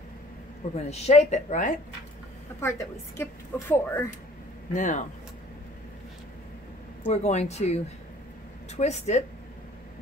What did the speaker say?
We're going to shape it, right? The part that we skipped before. Now, we're going to twist it.